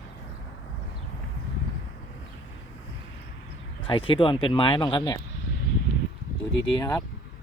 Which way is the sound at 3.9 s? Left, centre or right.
Left.